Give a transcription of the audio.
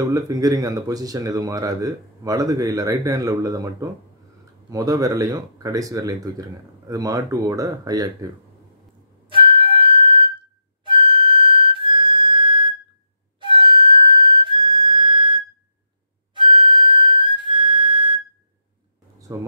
உள்ள ஃபிங்கரிங் அந்த பொசிஷன் எதுவும் மாறாது. வலது கையில் ரைட் ஹேண்டில் உள்ளதை மட்டும் மொதல் விரலையும் கடைசி விரலையும் தூக்கிடுங்க. அது மாட்டுவோட high active. So.